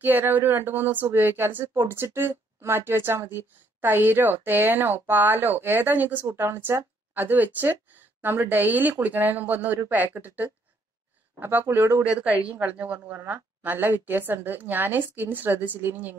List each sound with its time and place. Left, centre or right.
0.0 s a woman's voice: right
12.0 s speech: centre